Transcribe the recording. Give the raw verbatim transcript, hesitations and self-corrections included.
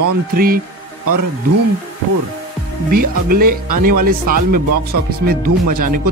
Don three और धूम four भी अगले आने वाले साल में बॉक्स ऑफिस में धूम मचाने को।